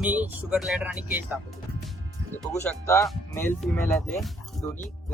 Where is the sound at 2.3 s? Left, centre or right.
Centre.